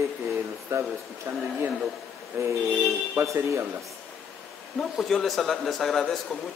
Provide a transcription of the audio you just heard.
Que nos está escuchando y viendo, ¿cuál sería, Blas? No, pues yo les agradezco mucho.